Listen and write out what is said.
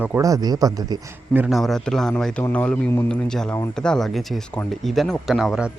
కూడా అదే పద్ధతి. మీరు నవరాత్రులు ఆనవాయితీ ఉన్న వాళ్ళు మీ ముందు నుంచి ఎలా ఉంటుందో అలాగే చేసుకోండి. ఇదని ఒక్క నవరాత్రి.